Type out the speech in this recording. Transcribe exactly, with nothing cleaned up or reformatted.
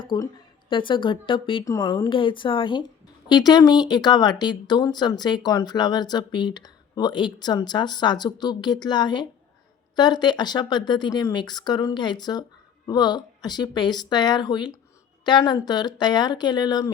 टाकून त्याचं घट्ट पीठ मळून घ्यायचं आहे. इथे मी एका वाटीत दोन चमचे कॉर्नफ्लॉवरचं पीठ व एक चमचा साजूक तूप घेतलं आहे. तर ते अशा पद्धतीने मिक्स करून घ्यायचं व अशी पेस्ट तयार होईल. त्यानंतर तयार केलेलं.